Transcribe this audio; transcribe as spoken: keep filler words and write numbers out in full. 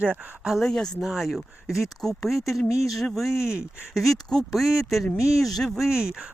Але я знаю, відкупитель мій живий, відкупитель мій живий.